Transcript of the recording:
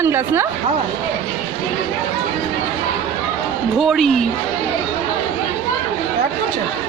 Sunglass না? ঘড়ি।